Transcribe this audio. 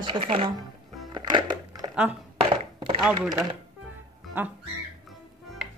Başka sana. Al. Al burada. Al.